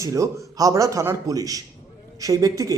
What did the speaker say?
ছিল হাবড়া থানার পুলিশ। সেই ব্যক্তিকে।